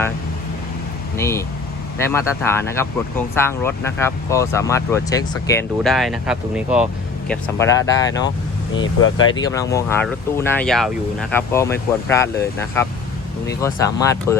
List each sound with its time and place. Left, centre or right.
1.1 s speech: centre
7.3 s speech: centre
8.7 s speech: left
9.3 s speech: centre